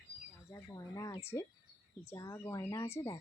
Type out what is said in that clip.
যা যা গয়না আছে, যা গয়না আছে।